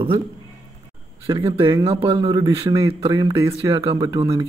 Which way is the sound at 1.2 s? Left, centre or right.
Centre.